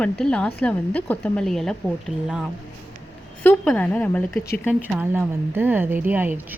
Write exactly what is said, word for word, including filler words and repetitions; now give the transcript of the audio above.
வந்துட்டு லாஸ்ட்டில் வந்து கொத்தமல்லி இலை போட்டுடலாம். சூப்பரான நம்மளுக்கு சிக்கன் சால்னா வந்து ரெடி ஆயிடுச்சு.